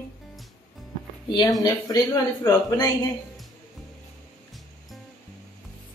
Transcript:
ये हमने फ्रिल वाली फ्रॉक बनाई है।